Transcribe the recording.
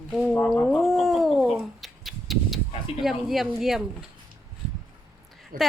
โอ้ เยี่ยมเยี่ยมเยี่ยม